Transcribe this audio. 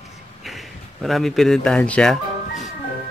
Marami pinuntahan siya.